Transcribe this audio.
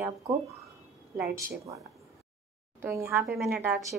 आपको light shape वाला। तो यहाँ पे मैंने डार्क शेप।